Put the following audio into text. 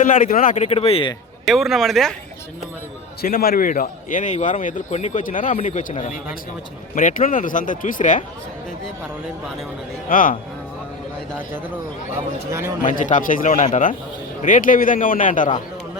అడుగుతున్నాను అక్కడిక్కడ పోయి. ఏ ఊరునా మనదే? చిన్న మరివీడు. ఏనా ఈ వారం ఎద్దులు కొన్నికి వచ్చినారా, అమ్మనికి వచ్చినారా? మరి ఎట్లున్నారు సంత చూసిరా? అయితే పర్వాలేదు, బాగానే ఉన్నది. 5-6 జతలు బాగా మంచిగానే ఉన్నాయి. మంచి టాప్ సైజులో ఉన్నాయంటారా? రేట్లు ఏ విధంగా ఉన్నాయంటారా?